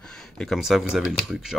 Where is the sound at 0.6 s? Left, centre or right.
Centre.